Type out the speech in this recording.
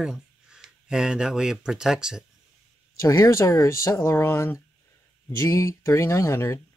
And that way it protects it. So here's our Celeron G3900.